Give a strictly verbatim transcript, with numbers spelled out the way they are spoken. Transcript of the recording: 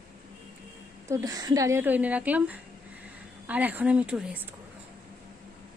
তো ডালিয়াটা এনে রাখলাম, আর এখন আমি একটু রেস্ট করবো।